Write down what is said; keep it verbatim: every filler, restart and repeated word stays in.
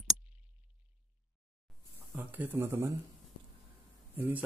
Oke teman-teman, ini.